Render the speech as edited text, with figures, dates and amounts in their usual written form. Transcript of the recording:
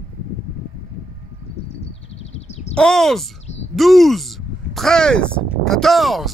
11, 12, 13, 14.